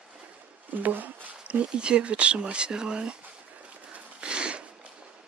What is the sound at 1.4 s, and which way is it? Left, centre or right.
Speech, right.